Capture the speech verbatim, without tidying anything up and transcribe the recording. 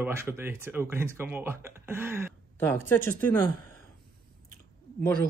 Важко дається українська мова. Так, ця частина може.